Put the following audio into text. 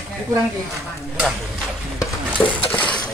Kurang ki. Kurang.